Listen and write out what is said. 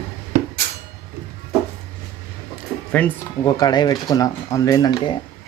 Friends, ఇంకో కడాయి పెట్టుకున్నా. అందులో ఏంటంటే